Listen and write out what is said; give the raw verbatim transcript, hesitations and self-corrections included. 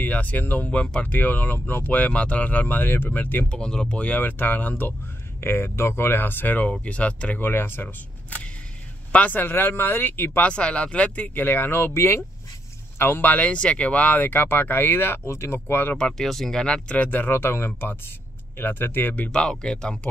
Haciendo un buen partido no, no puede matar al Real Madrid el primer tiempo cuando lo podía haber estado ganando eh, dos goles a cero o quizás tres goles a cero. Pasa el Real Madrid y pasa el Atleti, que le ganó bien a un Valencia que va de capa caída, últimos cuatro partidos sin ganar, tres derrotas y un empate. El Atleti de Bilbao, que tampoco